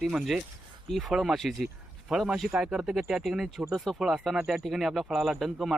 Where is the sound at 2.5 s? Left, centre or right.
Centre.